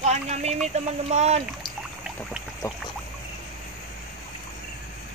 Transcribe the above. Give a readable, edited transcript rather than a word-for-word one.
Kesukaannya Mimi, teman-teman. Dapat betok.